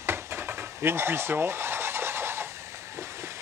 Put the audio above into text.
Une cuisson.